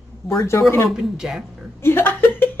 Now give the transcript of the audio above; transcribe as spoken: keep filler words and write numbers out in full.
We're joking. We're hoping Jaffer. Yeah.